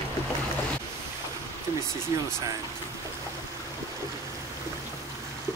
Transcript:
Io lo sento.